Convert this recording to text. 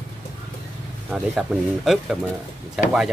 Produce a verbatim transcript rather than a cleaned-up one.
À, để tập mình ướp rồi mà mình sẽ quay cho.